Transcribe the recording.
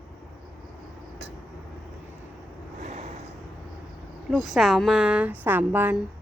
ลูกสาวมา 3 วัน